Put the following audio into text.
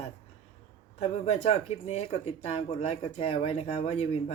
ถ้าเพื่อนๆชอบคลิปนี้ให้กดติดตามกดไลค์กดแชร์ไว้นะคะ ว่าเยวิน